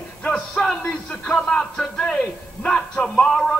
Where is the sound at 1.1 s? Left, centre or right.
Centre.